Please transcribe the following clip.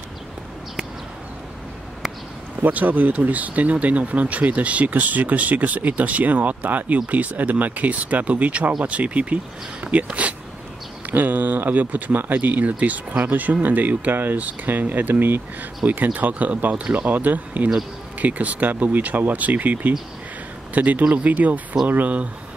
What's up, YouTube? This is Daniel from Trade 6668 CNR U. Please add my K Skype WeChat WhatsApp. Yeah. I will put my ID in the description and you guys can add me. We can talk about the order in the K Skype WeChat WhatsApp. Today do the video for the